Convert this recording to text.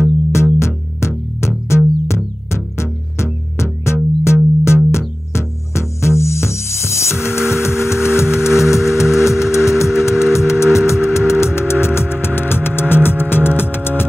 (no speech)